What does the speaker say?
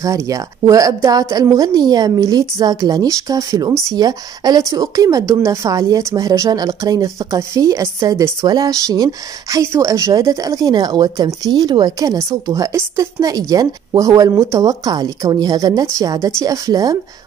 بلغاريا. وأبدعت المغنية ميليتزا غلانيشكا في الأمسية التي أقيمت ضمن فعاليات مهرجان القرين الثقافي 26، حيث أجادت الغناء والتمثيل وكان صوتها استثنائيا، وهو المتوقع لكونها غنت في عدة أفلام.